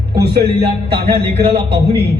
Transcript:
कोसळलेल्या तान्ह्या लेकराला पाहुनी.